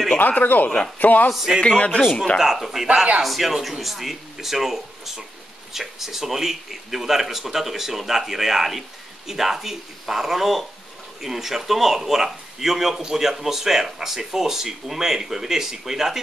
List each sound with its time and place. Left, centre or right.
0.2 s speech: left
1.3 s speech: centre
2.0 s speech: centre
2.3 s speech: centre